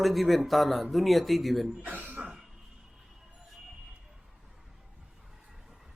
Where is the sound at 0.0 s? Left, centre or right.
Centre.